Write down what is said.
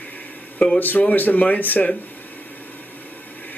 But what's wrong is the mindset.